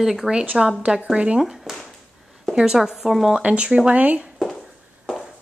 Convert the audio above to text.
Did a great job decorating. Here's our formal entryway.